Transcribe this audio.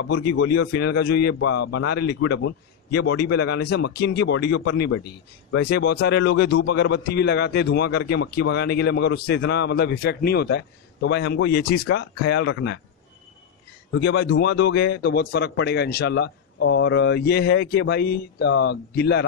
कपूर की गोली और फिनाइल का जो ये बना रहे लिक्विड अपन, ये बॉडी पे लगाने से मक्खी इनकी बॉडी के ऊपर नहीं बैठेगी। वैसे बहुत सारे लोग धूप अगरबत्ती भी लगाते हैं धुआं करके मक्खी भगाने के लिए, मगर उससे इतना मतलब इफेक्ट नहीं होता है। तो भाई हमको ये चीज़ का ख्याल रखना है, क्योंकि भाई धुआं दोगे तो बहुत फ़र्क पड़ेगा इंशाल्लाह। और ये है कि भाई गिल्ला।